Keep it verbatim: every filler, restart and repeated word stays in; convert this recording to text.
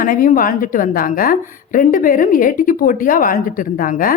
மனைவியும் வாழ்ந்துட்டு வந்தாங்க. ரெண்டு பேரும் ஏட்டிக்கு போட்டியா வாழ்ந்துட்டு இருந்தாங்க.